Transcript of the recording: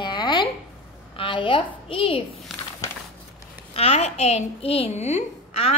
N I F if, I N in.